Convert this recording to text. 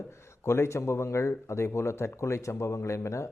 கொலை சம்பவங்கள், அதேபோல தற்கொலை சம்பவங்கள் என்பன.